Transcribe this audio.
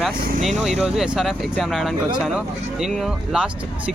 నేను ఈరోజు SRF exam రాయడానికి వచ్చాను. నేను లాస్ట్ 6